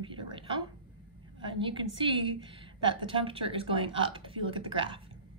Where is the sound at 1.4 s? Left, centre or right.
Centre.